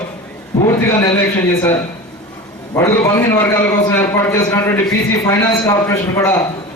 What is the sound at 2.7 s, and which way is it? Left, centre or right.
A man's voice, centre.